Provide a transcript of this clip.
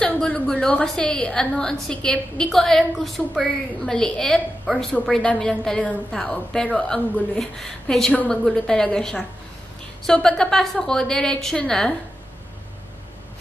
Ang gulo-gulo kasi ano, ang sikip. Di ko alam kung super maliit or super dami lang talagang tao. Pero ang gulo. Medyo magulo talaga siya. So, pagkapasok ko, diretso na.